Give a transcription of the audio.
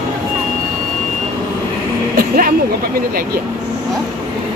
Lamo 4 menit lagi ya? Hah?